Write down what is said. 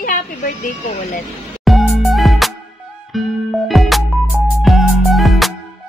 Happy birthday po ulit.